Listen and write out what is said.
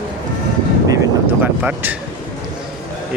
বিভিন্ন দোকানপাট।